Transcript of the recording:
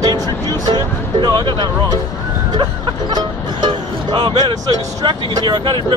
Introduce it. No, I got that wrong. Oh man, it's so distracting in here. I can't even remember.